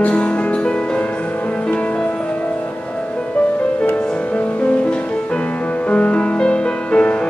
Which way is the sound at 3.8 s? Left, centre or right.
Left.